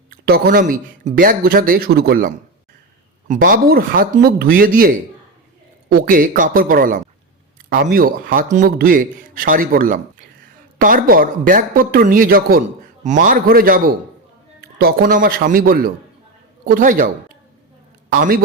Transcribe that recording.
তখন আমি ব্যাগ গোছাতে শুরু করলাম। বাবুর হাত মুখ ধুয়ে দিয়ে ওকে কাপড় পরালাম। আমিও হাত মুখ ধুয়ে শাড়ি পরলাম। তারপর ব্যাগপত্র নিয়ে যখন মার ঘরে যাব, তখন আমার স্বামী বলল, কোথায় যাও? আমি